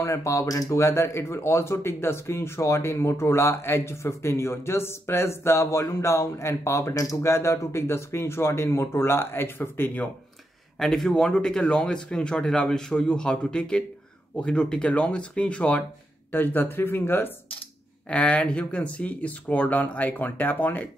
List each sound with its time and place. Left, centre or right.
0.0 s speech: left
10.8 s speech: centre; by 17.3 s left
18.1 s speech: centre